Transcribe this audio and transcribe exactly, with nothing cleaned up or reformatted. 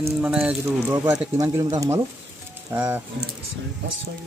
মানে যিটো ৰোডৰ পৰা এতিয়া কিমান কিলোমিটাৰ সোমালোঁ? চাৰি পাঁচ ছয়।